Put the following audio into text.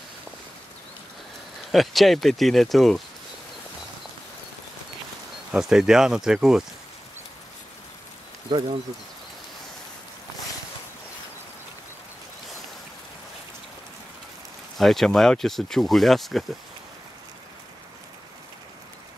Ce ai pe tine tu? Asta e de anul trecut. Da, de anul trecut. Aici mai au ce să ciugulească.